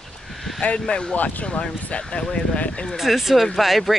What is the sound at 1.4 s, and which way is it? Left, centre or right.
Speech, left.